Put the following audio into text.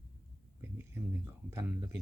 เป็นอีกเล่มหนึ่งของท่านระพิน